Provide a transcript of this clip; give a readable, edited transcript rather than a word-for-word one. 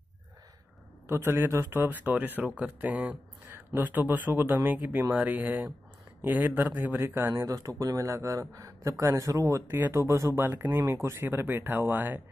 तो चलिए दोस्तों अब स्टोरी शुरू करते हैं। दोस्तों बसु को दमे की बीमारी है। यही दर्द ही भरी कहानी है दोस्तों। कुल मिलाकर जब कहानी शुरू होती है तो बसु बालकनी में कुर्सी पर बैठा हुआ है।